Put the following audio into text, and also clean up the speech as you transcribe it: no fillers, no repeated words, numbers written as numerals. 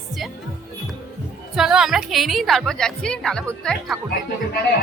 চলো আমরা খেয়ে নিই, তারপর যাচ্ছি টালা প্রত্যয়ের ঠাকুর দেখতে।